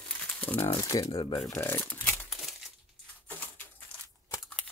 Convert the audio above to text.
Well, now let's get into the better pack.